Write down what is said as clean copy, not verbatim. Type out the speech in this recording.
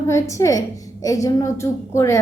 হয়েছে, এই জন্য চুপ করে।